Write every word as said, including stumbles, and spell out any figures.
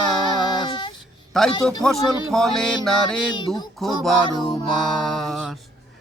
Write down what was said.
তাই তো ফসল ফলে না রে, দুঃখ বারো মাস।